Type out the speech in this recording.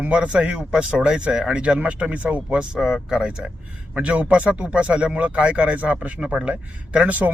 सोमवारचाही उपवास सोडायचा आहे आणि जन्माष्टमीचा उपवास करायचा आहे. म्हणजे उपवासात उपवास आल्यामुळं काय करायचा हा प्रश्न पडलाय, कारण.